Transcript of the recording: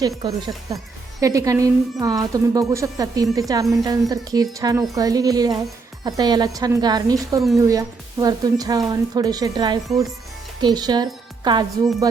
Check करू शकता. या ठिकाणी तुम्ही बघू शकता, 3 ते 4 मिनिटांनंतर खीर छान उकळली गेलेली आहे. आता याला छान गार्निश करून घेऊया. वरतून छान थोडेसे ड्रायफ्रूट्स, केशर, काजू.